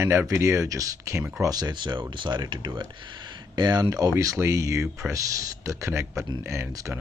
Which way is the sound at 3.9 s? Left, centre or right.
Right.